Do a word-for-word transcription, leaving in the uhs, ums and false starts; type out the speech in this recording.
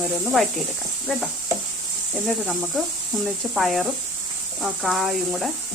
വരെ ഒന്ന് വഴറ്റിയെടുക്കാം കേട്ടോ. എന്നിട്ട് നമുക്ക് ഒന്നിച്ച് പയറും കായും കൂടെ.